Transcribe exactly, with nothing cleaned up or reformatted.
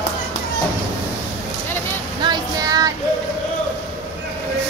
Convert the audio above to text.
Get it, Matt. Nice, Matt.